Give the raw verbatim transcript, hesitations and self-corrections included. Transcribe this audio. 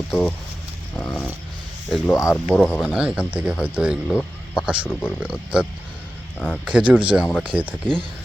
তো এগুলো আর বড় হবে না, এখান থেকে হয়তো এগুলো পাকা শুরু করবে। অর্থাৎ খেজুর যে আমরা খেয়ে থাকি।